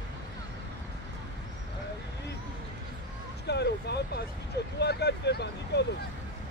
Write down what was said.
აი, უჩქარობ ამპას ბიჭო, თუ არ გაჯდება ნიკოლოზ.